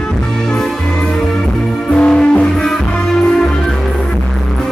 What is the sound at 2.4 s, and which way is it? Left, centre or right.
Music, centre.